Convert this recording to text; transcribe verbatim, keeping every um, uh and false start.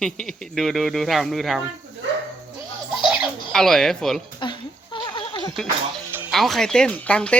ดูดูดูทำดูทำ อร่อยไหมฝน เอาใครเต้นตังเต้น